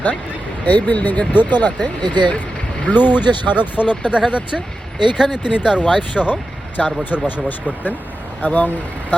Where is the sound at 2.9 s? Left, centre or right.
Left.